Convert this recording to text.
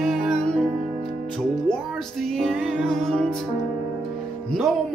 Towards the end, no.